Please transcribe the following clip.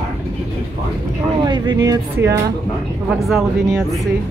Ой, Венеция, вокзал Венеции.